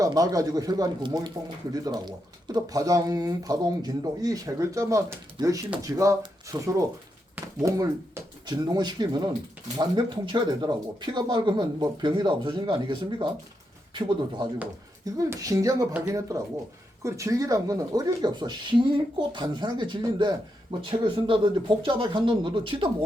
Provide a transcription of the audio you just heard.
맑아지고 혈관이 구멍이 뻥뻥 뚫리더라고. 그래서 파장, 파동, 진동 이 세 글자만 열심히 지가 스스로 몸을 진동을 시키면은 만병통치가 되더라고. 피가 맑으면 뭐 병이 다 없어지는 거 아니겠습니까? 피부도 좋아지고. 이걸 신기한 걸 발견했더라고. 그 진리란 거는 어려운 게 없어. 쉽고 단순한 게 진리인데 뭐 책을 쓴다든지 복잡하게 한다는 것도 지도.